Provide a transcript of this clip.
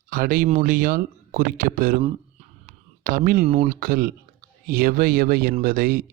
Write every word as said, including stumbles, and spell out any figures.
அடைமொழியால் குறிக்கப்பெறும் தமிழ் நூல்கள் எவை எவை என்பதை.